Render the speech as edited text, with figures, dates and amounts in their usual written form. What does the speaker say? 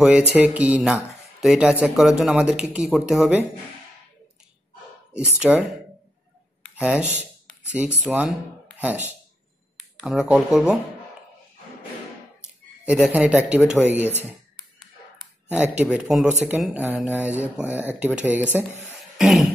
হয়েছে কি না। তো এটা চেক করার জন্য আমাদেরকে কি করতে হবে, *#61# আমরা কল করব। এই দেখেন এটা অ্যাক্টিভেট হয়ে গিয়েছে। হ্যাঁ, activate 15 second activate হয়ে গেছে।